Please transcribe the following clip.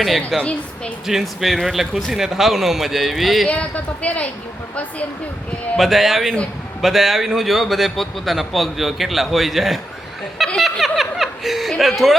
ને એકદમ. જીન્સ પહેર્યું. જીન્સ પહેર્યું એટલે ખુશીને તો હાવ ન મજા આવી. પહેરાતા તો પહેરાઈ ગયું, પણ પછી એમ થયું કે બધા આવીને હું જો, બધા પોતપોતાના પગ જો કેટલા હોય જાય થોડા.